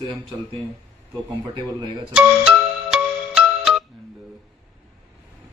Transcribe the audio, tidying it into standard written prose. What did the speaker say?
हम चलते हैं तो कंफर्टेबल रहेगा चलने में। एंड।